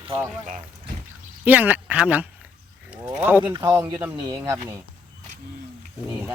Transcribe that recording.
ทอง อีหยังนะ หามหยัง โอ้ เงินทองอยู่นำนี่เองครับนี่ นี่นะ